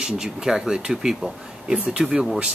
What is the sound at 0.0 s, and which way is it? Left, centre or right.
Speech, centre.